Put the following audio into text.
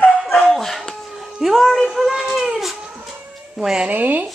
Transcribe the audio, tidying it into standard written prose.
Oh, you already played. Winnie.